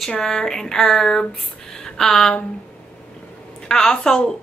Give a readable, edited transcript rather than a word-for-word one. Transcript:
And herbs. I also